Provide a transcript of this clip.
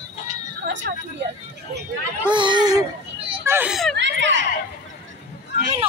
আমার শাশুড়ি আছে।